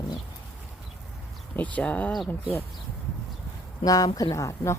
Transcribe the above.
นี่จ้าเพื่อนๆงามขนาดเนาะ